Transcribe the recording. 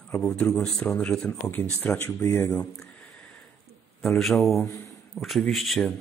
Albo w drugą stronę, że ten ogień straciłby jego. Należało oczywiście